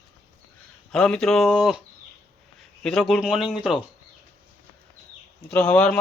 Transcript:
Hello મિત્રો, મિત્રો, good morning મિત્રો. મિત્રો, સવારમાં.